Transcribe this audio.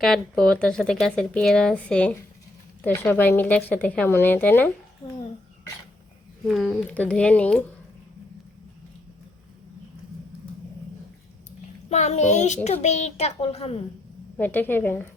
কাটবো, তার সাথে গাছের পেয়ারা আছে, তো সবাই মিলে একসাথে খামো না, তাই না? তো ধুয়ে নেই। আমি স্ট্রবেরিটা করলাম। এটা খাবে?